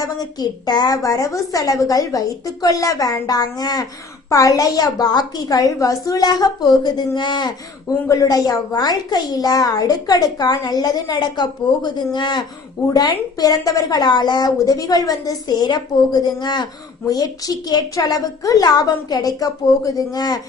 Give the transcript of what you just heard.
அவங்க கிட்ட வரவு செலவுகள் வைத்து கொள்ள வேண்டாங்க. பழைய பாக்கிகள் வசூலாக போகுதுங்க. உங்களுடைய வாழ்க்கையில அடுக்கடுக்கா நல்லது நடக்க போகுதுங்க. உடன் பிறந்தவர்களால உதவிகள் வந்து சேர போகுதுங்க. முயற்சிக்கேற்ற அளவுக்கு லாபம் கிடைக்க போகுதுங்க.